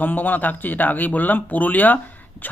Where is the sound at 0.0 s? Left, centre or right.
Left.